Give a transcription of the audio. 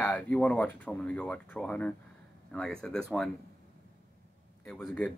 If you want to watch a troll movie, go watch Trollhunter. And like I said, this one, it was a good